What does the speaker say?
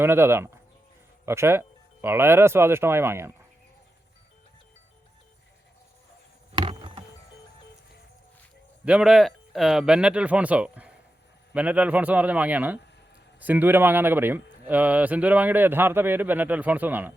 ന്യൂനത അതാണ്. പക്ഷേ വളരെ സ്വാദിഷ്ടമായ മാങ്ങയാണ്. ഇത് നമ്മുടെ ബെന്നറ്റ് അൽഫോൺസോ എന്ന് പറഞ്ഞ മാങ്ങയാണ്. സിന്ദൂര മാങ്ങ എന്നൊക്കെ പറയും. സിന്ദൂര മാങ്ങയുടെ യഥാർത്ഥ പേര് ബെന്നറ്റ് അൽഫോൺസോ എന്നാണ്.